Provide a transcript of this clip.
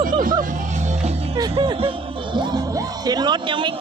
เห็นรถยังไม่